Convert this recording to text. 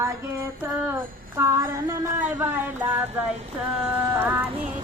घेत कारण नाही बायला जायचं. पाणी.